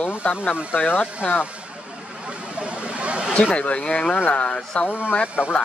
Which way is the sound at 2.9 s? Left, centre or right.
Right.